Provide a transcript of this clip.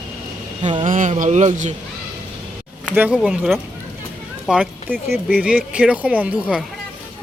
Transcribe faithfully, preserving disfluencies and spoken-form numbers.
হ্যাঁ হ্যাঁ ভালো লাগছে। দেখো বন্ধুরা, পার্ক থেকে বেরিয়ে কীরকম অন্ধকার।